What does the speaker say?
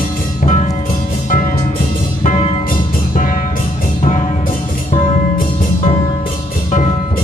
(no speech)